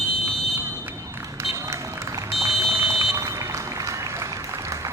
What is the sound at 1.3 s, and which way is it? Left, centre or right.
Run, right.